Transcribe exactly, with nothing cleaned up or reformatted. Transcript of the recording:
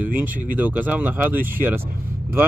В інших відео казав, нагадую ще раз. Два.